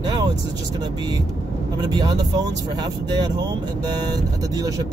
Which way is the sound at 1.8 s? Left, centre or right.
Centre.